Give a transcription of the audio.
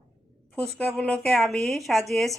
ফুচকাগুলোকে আমি সাজিয়ে।